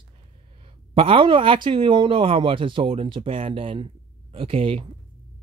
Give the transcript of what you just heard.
But I don't know, actually, we won't know how much it sold in Japan then. Okay.